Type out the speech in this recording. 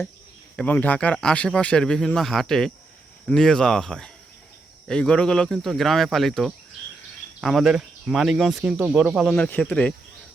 এবং ঢাকার আশেপাশের বিভিন্ন হাটে নিয়ে যাওয়া হয়। এই গরুগুলো কিন্তু গ্রামে পালিত। আমাদের মানিকগঞ্জ কিন্তু গরু পালনের ক্ষেত্রে।